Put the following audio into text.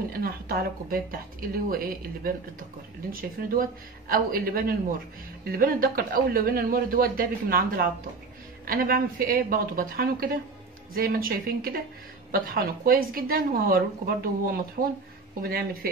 أنا هحط على الكوباية بتاعتي اللي هو إيه؟ اللبان الدكر اللي أنتم شايفينه دوت، أو اللبان المر. اللبان الدكر أو اللبان المر دوت ده بيجي من عند العطار. أنا بعمل فيه إيه؟ باخده بطحنه كده زي ما أنتم شايفين كده، بطحنه كويس جدا، وهوريلكم برده وهو مطحون وبنعمل فيه.